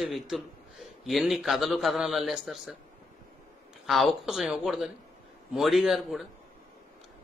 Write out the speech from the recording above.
వ్యక్తులు ఎన్ని కథలు కథనాలు అల్లేస్తారు సార్. ఆ అవకాశం ఇవ్వకూడదని మోడీ గారు కూడా.